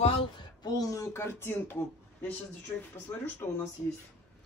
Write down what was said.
Полную картинку. Я сейчас, девчонки, посмотрю, что у нас есть.